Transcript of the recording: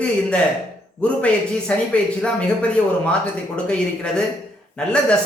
இந்த குரு பயிற்சி சனி பயிற்சிலாம் மிகப்பெரிய ஒரு மாற்றத்தை கொடுக்க இருக்கிறது. நல்ல தசை.